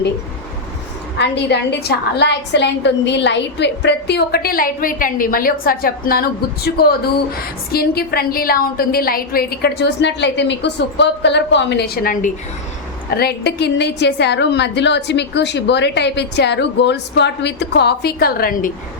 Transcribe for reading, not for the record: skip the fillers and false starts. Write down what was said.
And ఇదండి, చాలా excellent ఉంది. లైట్ వెయిట్, ప్రతి ఒక్కటి లైట్ వెయిట్ అండి. మళ్ళీ ఒకసారి చెప్తున్నాను, గుచ్చుకోదు, స్కిన్కి ఫ్రెండ్లీలా ఉంటుంది, లైట్ వెయిట్. ఇక్కడ చూసినట్లయితే మీకు super colour combination అండి. రెడ్ కింద ఇచ్చేసారు, మధ్యలో వచ్చి మీకు షిబోరి టైప్ ఇచ్చారు, gold spot with coffee colour అండి.